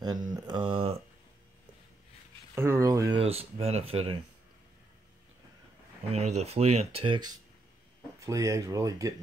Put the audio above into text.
And who really is benefiting? I mean, are the flea and ticks, flea eggs really getting